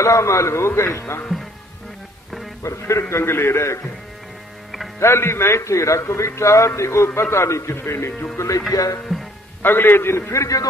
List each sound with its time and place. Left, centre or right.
0.0 s a man's voice: left
2.6 s speech: left
3.0 s a man's voice: left
5.0 s a man's voice: left
7.8 s a man's voice: left
8.4 s speech: left
9.1 s music: centre
9.6 s a man's voice: left